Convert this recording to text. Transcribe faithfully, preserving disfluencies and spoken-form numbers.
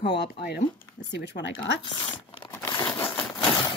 Co-op item. Let's see which one I got.